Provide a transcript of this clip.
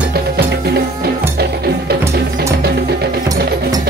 (no speech)